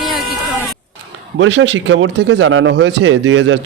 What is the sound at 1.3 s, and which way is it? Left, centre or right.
Speech, right.